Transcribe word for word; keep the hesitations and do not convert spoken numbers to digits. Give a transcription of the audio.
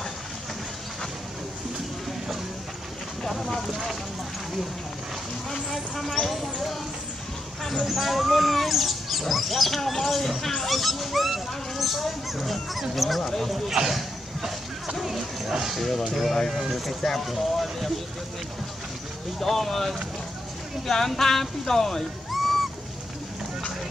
គេចាប់ពីរដងហើយ គេថាពីរដងហើយ។